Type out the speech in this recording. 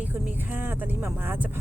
คุณมีค่า ตอนนี้หม่าม้าจะพา